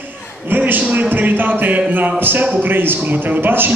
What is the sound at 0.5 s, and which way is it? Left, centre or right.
A man's voice, right.